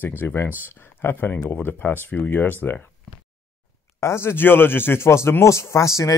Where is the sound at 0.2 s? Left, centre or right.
Left.